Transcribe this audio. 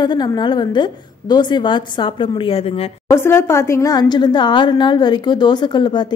வந்து நம்மளால வந்து தோசையை வார்த்து சாப்பிட முடியாதுங்க. ஒரு சிலர் பார்த்தீங்கன்னா 5லேருந்து 6 நாள் வரைக்கும் தோசைக்கல்ல.